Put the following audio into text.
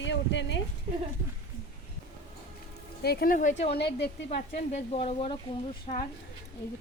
ওঠেনি। তো এখানে হয়েছে অনেক, দেখতে পাচ্ছেন বেশ বড় বড় কুমড়োর শাক। এই যে।